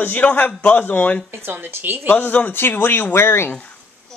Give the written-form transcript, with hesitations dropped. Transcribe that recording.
You don't have Buzz on. It's on the TV. Buzz is on the TV. What are you wearing?